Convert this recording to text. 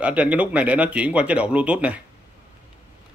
Ở trên cái nút này để nó chuyển qua chế độ Bluetooth nè.